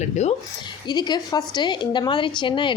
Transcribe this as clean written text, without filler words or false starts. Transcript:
லட்டு. இதுக்கு ஃபஸ்ட்டு இந்த மாதிரி சென்னை.